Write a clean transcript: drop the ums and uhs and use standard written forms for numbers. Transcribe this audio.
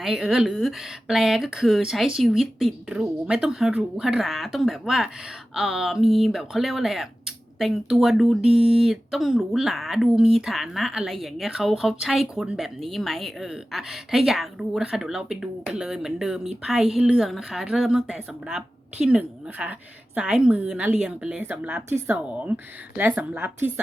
เออหรือแปลก็คือใช้ชีวิตติดหรูไม่ต้องหรูหราต้องแบบว่ามีแบบเขาเรียกว่าอะไรอะแต่งตัวดูดีต้องหรูหราดูมีฐานะอะไรอย่างเงี้ยเขาใช่คนแบบนี้ไหมเอออะถ้าอยากรู้นะคะเดี๋ยวเราไปดูกันเลยเหมือนเดิมมีไพ่ให้เลือกนะคะ เริ่มตั้งแต่สำรับที่1นะคะ ซ้ายมือนะเรียงไปเลยสำรับที่2และสำรับที่